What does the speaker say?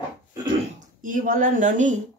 ये वाला ननी।